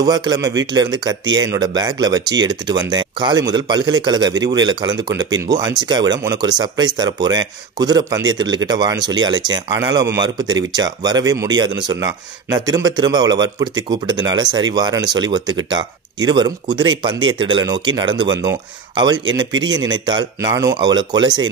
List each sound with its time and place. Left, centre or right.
0.0 s a man's voice: centre